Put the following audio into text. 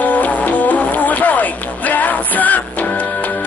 Voi. Vreau să